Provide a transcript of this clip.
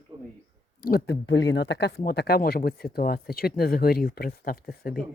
От, блін, отака може бути ситуація. Чуть не згорів, представте собі.